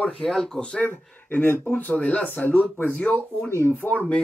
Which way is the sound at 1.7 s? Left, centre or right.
Left.